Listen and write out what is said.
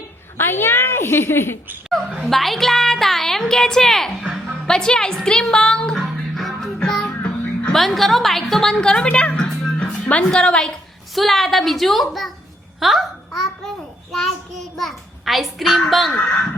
અહીંયા બાઈક લાયા હતા એમ કે છે. પછી આઈસ્ક્રીમ બંગ. બંધ કરો બાઈક તો, બંધ કરો બેટા, બંધ કરો બાઈક. શું લાયા હતા બીજું? હા, આઈસ્ક્રીમ બંગ.